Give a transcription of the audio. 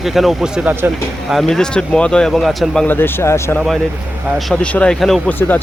এখানে উপস্থিত আছেন ম্যাজিস্ট্রেট মহোদয় এবং আছেন বাংলাদেশ সেনাবাহিনীর সদস্যরা এখানে উপস্থিত আছেন।